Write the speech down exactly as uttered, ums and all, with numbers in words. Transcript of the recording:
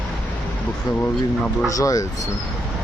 Бо Хеллоуін наближається.